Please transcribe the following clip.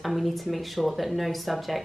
And we need to make sure that no subject